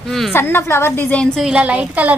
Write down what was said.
సన్న flower designs, ఇలా light colour.